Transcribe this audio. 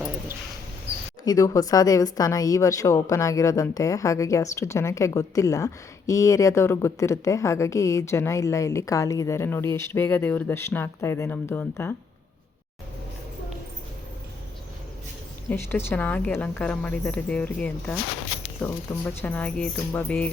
ಇದು ಹೊಸ ದೇವಸ್ಥಾನ, ಈ ವರ್ಷ ಓಪನ್ ಆಗಿರೋದಂತೆ. ಹಾಗಾಗಿ ಅಷ್ಟು ಜನಕ್ಕೆ ಗೊತ್ತಿಲ್ಲ, ಈ ಏರಿಯಾದವ್ರಿಗೆ ಗೊತ್ತಿರುತ್ತೆ. ಹಾಗಾಗಿ ಜನ ಇಲ್ಲ ಇಲ್ಲಿ, ಖಾಲಿ ಇದ್ದಾರೆ. ನೋಡಿ ಎಷ್ಟು ಬೇಗ ದೇವ್ರ ದರ್ಶನ ಆಗ್ತಾ ಇದೆ ನಮ್ಮದು ಅಂತ. ಎಷ್ಟು ಚೆನ್ನಾಗಿ ಅಲಂಕಾರ ಮಾಡಿದ್ದಾರೆ ದೇವರಿಗೆ ಅಂತ. ಸೊ ತುಂಬ ಚೆನ್ನಾಗಿ, ತುಂಬ ಬೇಗ.